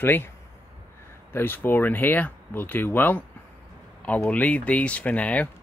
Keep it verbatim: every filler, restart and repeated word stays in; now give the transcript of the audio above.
Those four in here will do well. I will leave these for now.